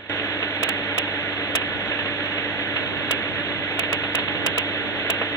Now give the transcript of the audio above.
(no speech)